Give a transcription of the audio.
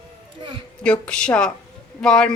Ne? Gökkuşağı var mı?